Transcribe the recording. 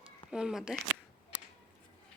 Olmadı.